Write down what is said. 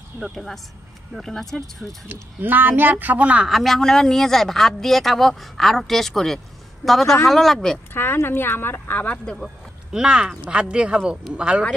লোটে মাছ, লোটে মাছের ঝুরঝুরি। না, আমি আর খাবো না, আমি এখন এবার নিয়ে যাই, ভাত দিয়ে খাবো আরো টেস্ট করে, তবে তো ভালো লাগবে। খান, আমি আমার আবার দেবো। না, ভাত দিয়ে খাবো, ভালো।